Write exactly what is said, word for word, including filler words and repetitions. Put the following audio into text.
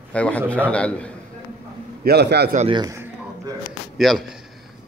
هاي واحد مش على. يلا تعال تعال، يلا يلا.